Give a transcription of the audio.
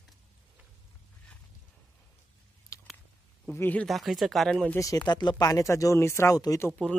विहीर दाखवायचं कारण म्हणजे शेतातलं पाण्याचा जो निचरा होतोय तो पूर्ण.